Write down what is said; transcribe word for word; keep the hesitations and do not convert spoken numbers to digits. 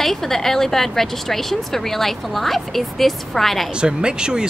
For the early bird registrations for Relay for Life is this Friday. So make sure you